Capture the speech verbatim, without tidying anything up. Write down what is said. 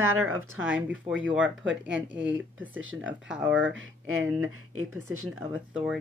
Matter of time before you are put in a position of power, in a position of authority.